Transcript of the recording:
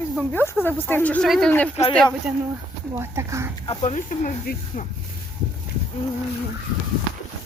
Бомбьошку запустив, чи що, і ти мене в кусти потягнула. Вот така. А пам'ятаєш, ми вічно.